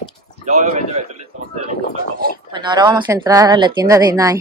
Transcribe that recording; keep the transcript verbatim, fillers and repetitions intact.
Bueno, ahora vamos a entrar a la tienda de Nike.